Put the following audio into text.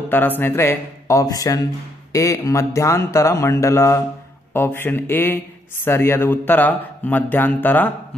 ಉತ್ತರ ಸ್ನೇಹಿತರೆ option A ಮಧ್ಯಂತರ ಮಂಡಲ. ಆಪ್ಷನ್ ಎ ಸರಿಯಾದ ಉತ್ತರ ಮಧ್ಯಂತರ.